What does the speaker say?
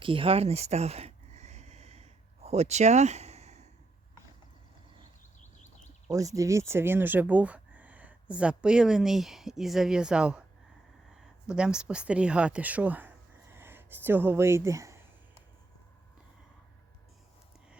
Який гарний став. Хоча, ось дивіться, він уже був запилений і зав'язав. Будемо спостерігати, що з цього вийде.